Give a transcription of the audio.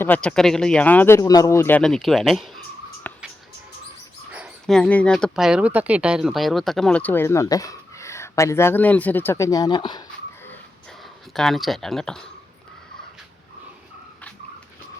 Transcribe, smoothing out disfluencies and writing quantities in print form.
പച്ചക്കറികൾ യാതൊരു ഉണർവും ഇല്ലാണ്ട് നിൽക്കുവാണേ. ഞാനിതിനകത്ത് പയർ വിത്തൊക്കെ ഇട്ടായിരുന്നു. പയർ വിത്തൊക്കെ മുളച്ച് വരുന്നുണ്ട്. വലുതാകുന്നതനുസരിച്ചൊക്കെ ഞാൻ കാണിച്ചു തരാം കേട്ടോ.